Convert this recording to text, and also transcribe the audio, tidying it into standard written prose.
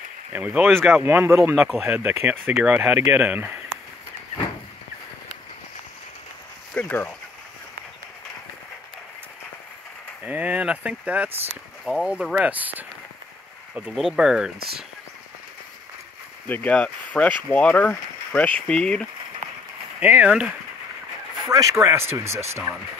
And we've always got one little knucklehead that can't figure out how to get in. Good girl. And I think that's all the rest of the little birds. They got fresh water, fresh feed, and fresh grass to exist on.